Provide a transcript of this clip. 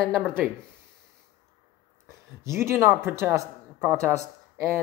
And number three, you do not protest and